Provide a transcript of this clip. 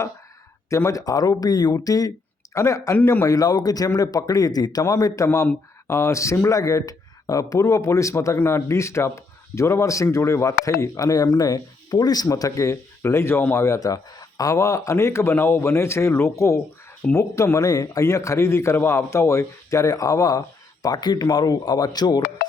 તેમજ આરોપી યુવતી અને અન્ય મહિલાઓ કે જેમણે પકડી હતી, તમામે તમામ સિમલા ગેટ પૂર્વ પોલીસ મથકના ડી સ્ટાફ જોરાવરસિંહ જોડે વાત થઈ અને એમને પોલીસ મથકે લઈ જવામાં આવ્યા હતા. આવા અનેક બનાવો બને છે. લોકો મુક્ત મને અહીંયા ખરીદી કરવા આવતા હોય ત્યારે આવા પાકીટ મારું, આવા ચોર.